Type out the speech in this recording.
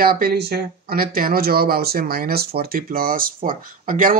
આપેલી છે અને તેનો જવાબ આવશે -4થી +4. 11મો.